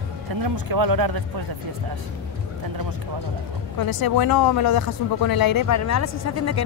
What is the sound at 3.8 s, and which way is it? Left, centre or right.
Speech, left.